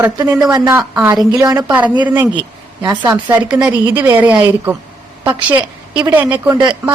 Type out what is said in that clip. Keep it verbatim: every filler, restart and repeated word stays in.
പുറത്തുനിന്ന് വന്ന ആരെങ്കിലുമാണ് പറഞ്ഞിരുന്നെങ്കിൽ ഞാൻ സംസാരിക്കുന്ന രീതി വേറെയായിരിക്കും. പക്ഷെ ഇവിടെ എന്നെക്കൊണ്ട്.